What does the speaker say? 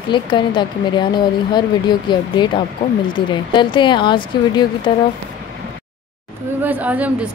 Click करें ताकि मेरे आने वाली हर वीडियो की अपडेट आपको मिलती रहे। चलते हैं आज की वीडियो की तरफ। तो बस आज हम।